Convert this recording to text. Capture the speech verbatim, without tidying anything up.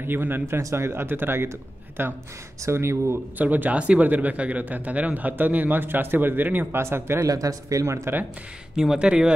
Even ನನ್ನ friends ಅದೇ ಥರ ಆಗಿತ್ತು, ಆಯಿತಾ. ಸೊ ನೀವು ಸ್ವಲ್ಪ ಜಾಸ್ತಿ ಬರೆದಿರಬೇಕಾಗಿರುತ್ತೆ. ಅಂತಂದರೆ ಒಂದು ಹತ್ತು ಹದಿನೈದು ಮಾರ್ಕ್ಸ್ ಜಾಸ್ತಿ ಬರೆದಿದ್ರೆ ನೀವು ಪಾಸ್ ಆಗ್ತೀರಾ, ಇಲ್ಲ ಅಂತ ಫೇಲ್ ಮಾಡ್ತಾರೆ. ನೀವು ಮತ್ತೆ ರಿವ.